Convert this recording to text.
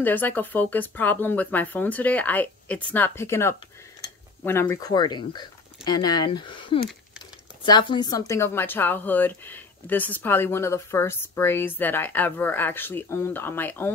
There's like a focus problem with my phone today. It's not picking up when I'm recording. And then, definitely something of my childhood. This is probably one of the first sprays that I ever actually owned on my own.